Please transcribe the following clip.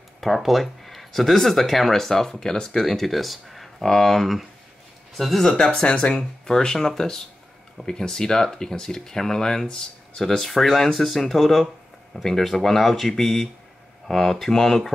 properly. So this is the camera itself. Okay, let's get into this. So this is a depth sensing version of this. Hope you can see that. You can see the camera lens. So there's three lenses in total. I think there's the one RGB, two monochrome.